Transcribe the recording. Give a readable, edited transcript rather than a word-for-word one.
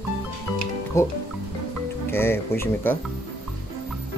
이렇게 보이십니까?